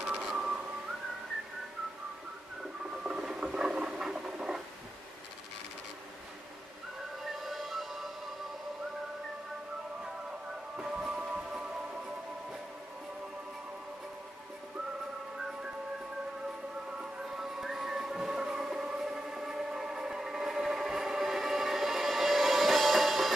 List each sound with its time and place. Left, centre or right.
0.1 s whistling: centre
3.0 s rodents: right
3.3 s patter: centre
7.2 s music: centre
10.8 s music: centre
17.0 s music: centre
18.6 s a sound: centre